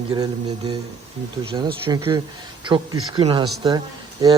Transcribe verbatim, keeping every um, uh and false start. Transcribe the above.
Girelim dedi Ümit hocanız. Çünkü çok düşkün hasta. Eğer